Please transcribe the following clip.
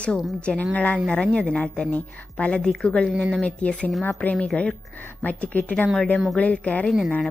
ജനങ്ങളാൽ നിറഞ്ഞതിനാൽ തന്നെ പല ദിക്കുകളിൽ നിന്നും എത്തിയ സിനിമാ പ്രേമികൾ മറ്റ് കെട്ടിടങ്ങളുടെ മുകളിൽ കയറി നിന്നാണ്.